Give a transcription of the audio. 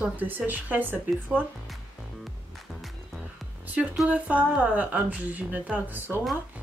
Zone de sécheresse be foana, surtout rehefa andro ririnina tahaka izao a.